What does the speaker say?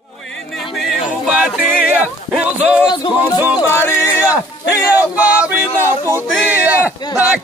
O inimigo batia, os outros com zombaria, e eu pobre não podia.